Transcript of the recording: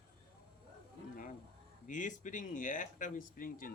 না, V spring, একটা V spring change.